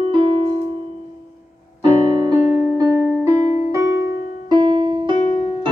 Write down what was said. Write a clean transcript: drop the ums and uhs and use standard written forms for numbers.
(no speech)